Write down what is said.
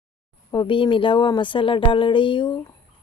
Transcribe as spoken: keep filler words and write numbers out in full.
अभी मिला हुआ मसाला डाल रही हूँ।